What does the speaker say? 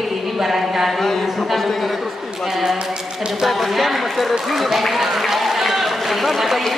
Ini barangkali masukan untuk ke depannya supaya kita kembalikan seperti ini. Karena.